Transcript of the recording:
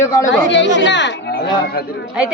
బంద్ చేసిన. అయితే.